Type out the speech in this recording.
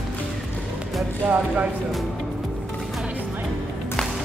That's drive serve.